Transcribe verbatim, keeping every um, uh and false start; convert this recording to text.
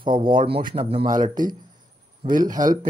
For wall motion abnormality will help.